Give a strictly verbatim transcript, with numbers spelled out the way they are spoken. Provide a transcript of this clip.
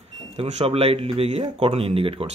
দেখুন সব লাইট লিভে গিয়ে কটন ইন্ডিকেট করছে।